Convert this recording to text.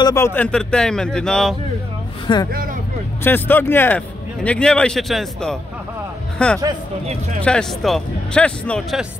All about entertainment, you know. Częstogniew. Nie gniewaj się często. Często, nie często. Często. Czesno, czesno.